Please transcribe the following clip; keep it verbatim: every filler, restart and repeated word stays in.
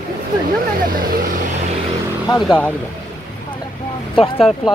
اليوم على بالي. هكذا هكذا تروح حتى.